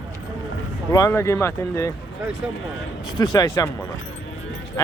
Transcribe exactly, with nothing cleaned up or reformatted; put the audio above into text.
Bunların da qiyməti səksən manat. Cütü səksən manat.